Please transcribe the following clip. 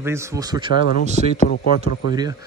Vez vou sortear ela, não sei, tô no corte, tô na correria.